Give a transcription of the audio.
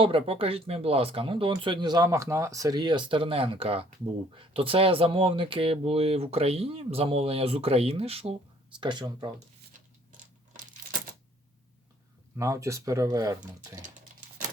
Добре, покажіть мені, будь ласка. Ну, то он сьогодні замах на Сергія Стерненка був. То це замовники були в Україні? Замовлення з України йшло? Скажіть вам правду. Наутіс перевернутий.